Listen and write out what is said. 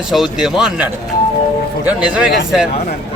అవుద్దేమో అన్నాడు. నిజమే కదా సార్?